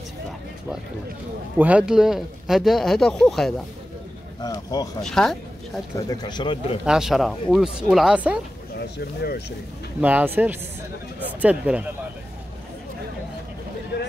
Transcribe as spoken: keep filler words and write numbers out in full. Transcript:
تفاح تبارك الله. وهذا هذا هذا خوخ هذا. آه خوخ. شحال؟ شحال؟ هذاك عشرة دراهم. عشرة. والعصير؟ العصير مية وعشرين. مع عصير ستة دراهم.